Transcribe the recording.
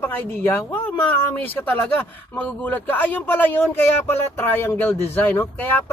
Pang idea, wow, ma-amaze ka talaga. Magugulat ka. Ayun pala yun, kaya pala triangle design, no? Kaya